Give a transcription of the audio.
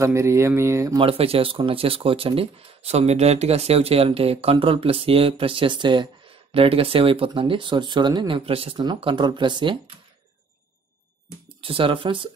మీరు ఏమి మోడిఫై చేసుకున్నా చేసుకోవచ్చండి. సో మీరు డైరెక్ట్గా సేవ్ చేయాలంటే Ctrl+A press చేస్తే డైరెక్ట్గా సేవ్ అయిపోతుందండి. సో చూడండి, నేను ప్రెస్ చేస్తున్నాను Ctrl+A. చూసారా ఫ్రెండ్స్?